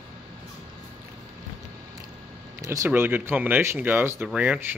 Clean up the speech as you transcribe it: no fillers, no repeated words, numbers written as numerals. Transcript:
It's a really good combination, guys. The ranch